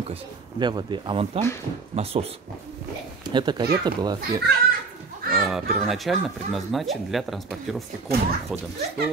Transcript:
Для воды. А вон там насос. Эта карета была первоначально предназначена для транспортировки конным ходом, что